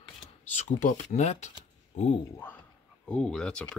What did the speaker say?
Scoop up net. Ooh, that's a pretty.